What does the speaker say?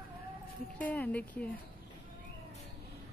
दिख रहे हैं, देखिए।